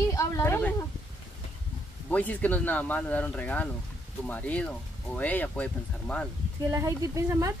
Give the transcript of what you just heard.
Sí, habla ella. Vos decís que no es nada malo dar un regalo. Tu marido o ella puede pensar mal. Si la Heidi piensa mal,